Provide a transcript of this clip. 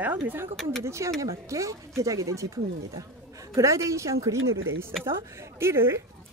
그래서 한국 분들의 취향에 맞게 제작이 된 제품입니다. 그라데이션 그린으로 돼 있어서 띠를